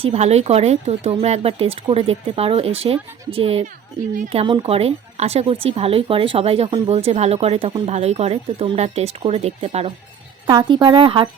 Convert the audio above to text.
ভালোই করে, তো তোমরা একবার টেস্ট করে দেখতে পারো এসে যে কেমন করে। আশা করছি ভালোই করে, সবাই যখন বলছে ভালো করে তখন ভালোই করে, তো তোমরা টেস্ট করে দেখতে পারো। তাঁতিপাড়ার হাট।